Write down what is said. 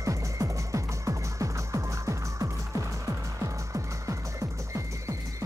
(no speech)